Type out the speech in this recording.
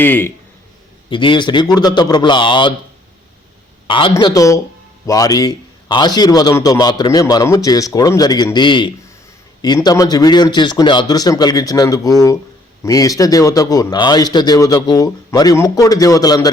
ఇది శ్రీ గురుదత్త ప్రభుల ఆజ్ఞతో, వారి ఆశీర్వాదంతో మాత్రమే మనము చేసుకోవడం జరిగింది. ఇంత మంచి వీడియోను చేసుకునే అదృష్టం కలిగించినందుకు మీ ఇష్ట దేవతకు, నా ఇష్ట దేవతకు మరియు ముక్కోటి దేవతలందరికీ.